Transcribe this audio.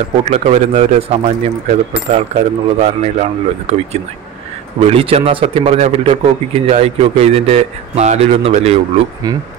എയർപോർട്ടിലൊക്കെ വരുന്നവർ സാമാന്യം ഭേദപ്പെട്ട ആൾക്കാരെന്നുള്ള ധാരണയിലാണല്ലോ ഇതൊക്കെ വിൽക്കുന്നത്. വെളിയിൽ ചെന്നാൽ സത്യം പറഞ്ഞാൽ ഫിൽറ്റർ കോഫിക്കും ചായക്കും ഒക്കെ ഇതിന്റെ നാലിലൊന്ന് വിലയേ ഉള്ളൂ.